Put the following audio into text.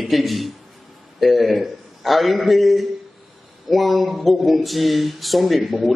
Èkejì, a rí pé wọ́n ń gbógun ti Sunday Igboho.